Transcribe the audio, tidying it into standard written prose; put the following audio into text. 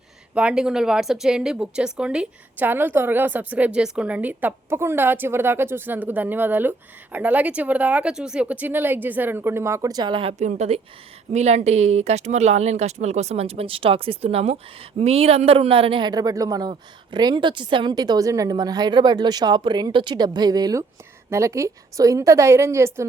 Wanting ఉన్న వాళ్ళు WhatsApp చేయండి, బుక్ చేసుకోండి. ఛానల్ త్వరగా సబ్స్క్రైబ్ చేసుకోండి. తప్పకుండా చివరిదాకా చూసినందుకు ధన్యవాదాలు. అండ్ అలాగే చివరిదాకా చూసి ఒక చిన్న లైక్ చేశారనుకోండి, మాకు కూడా చాలా హ్యాపీ ఉంటుంది. మీలాంటి కస్టమర్లు, ఆన్లైన్ కస్టమర్ల కోసం మంచి మంచి స్టాక్స్ ఇస్తున్నాము. మీరందరూ ఉన్నారని హైదరాబాద్లో మనం రెంట్ వచ్చి 70,000 అండి. మన హైదరాబాద్లో షాప్ రెంట్ వచ్చి 70,000 నెలకి. సో ఇంత ధైర్యం చేస్తున్న.